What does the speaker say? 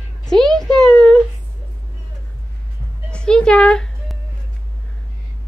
Sita. Sita.